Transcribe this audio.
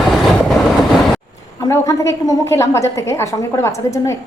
আমরা ওখান থেকে একটু মোমো খেলাম বাজার থেকে, আর সঙ্গে করে বাচ্চাদের জন্য।